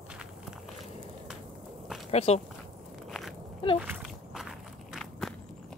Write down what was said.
Pretzel. Hello.